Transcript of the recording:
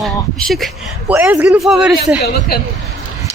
Işık. Bu Ezgi'nin favorisi. Bakın.